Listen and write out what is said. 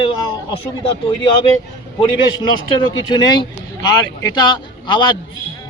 অসুবিধা তৈরি হবে, পরিবেশ নষ্টেরও কিছু নেই। আর এটা আবার।